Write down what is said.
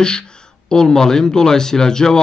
Olmalıyım. Dolayısıyla cevap